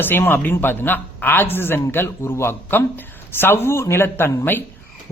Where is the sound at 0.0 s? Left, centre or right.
Left.